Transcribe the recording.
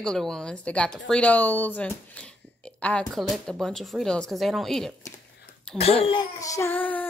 Regular ones. They got the Fritos, and I collect a bunch of Fritos because they don't eat it. Collection.